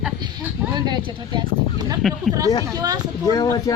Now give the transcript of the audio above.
गोंधळाचे होते असते. देवाच्या.